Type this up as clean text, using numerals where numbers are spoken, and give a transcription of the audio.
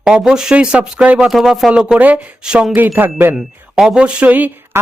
অবশ্যই সাবস্ক্রাইব অথবা ফলো করে সঙ্গেই থাকবেন। অবশ্যই।